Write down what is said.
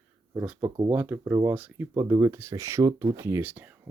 Розпакувати при вас і подивитися, що тут є.